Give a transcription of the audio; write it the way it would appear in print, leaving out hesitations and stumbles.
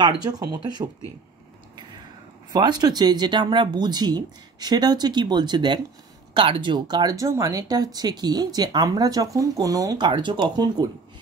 কার্যক্ষমতা শক্তি। ফার্স্ট হচ্ছে যেটা আমরা বুঝি সেটা হচ্ছে কি বলছে দেখ, কার্য। কার্য মানেটা হচ্ছে কি যে আমরা যখন কোনো কার্য কখন করি,